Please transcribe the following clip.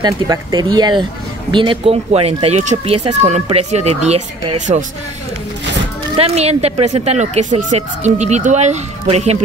Antibacterial. Viene con 48 piezas con un precio de 10 pesos. También te presentan lo que es el set individual. Por ejemplo,